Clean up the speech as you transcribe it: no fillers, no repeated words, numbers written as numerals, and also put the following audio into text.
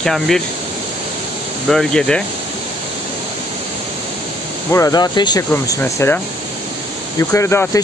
Bir bölgede. Burada ateş yakılmış mesela. Yukarıda ateş.